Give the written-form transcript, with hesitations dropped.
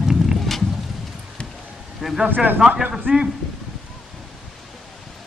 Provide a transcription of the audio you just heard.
James Jessica has not yet received.